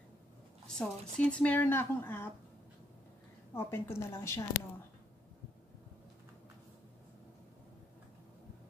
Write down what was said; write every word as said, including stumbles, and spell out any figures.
So, since meron na akong app, open ko na lang siya, no?